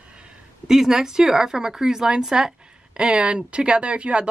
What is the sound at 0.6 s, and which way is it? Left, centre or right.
Speech, centre.